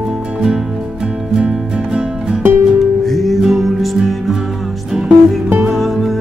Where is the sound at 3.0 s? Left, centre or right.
Centre.